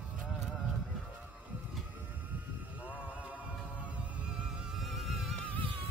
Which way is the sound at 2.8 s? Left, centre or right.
Right.